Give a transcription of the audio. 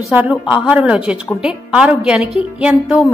సార్లు ఆహారంలో చేర్చుకుంటే ఆరోగ్యానికి ఎంతో.